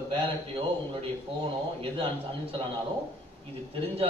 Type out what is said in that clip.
வேலட்டையோ உங்களுடைய ஃபோனோ எது அன்இன்ஸ்டால் ஆனாலும் இது தெரிஞ்சா.